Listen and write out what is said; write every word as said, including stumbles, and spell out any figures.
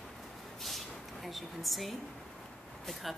As you can see, the cups.